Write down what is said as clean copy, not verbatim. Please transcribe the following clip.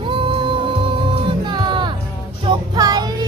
너무나 쪽팔리.